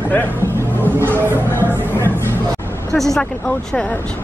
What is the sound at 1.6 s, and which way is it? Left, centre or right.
Music, left.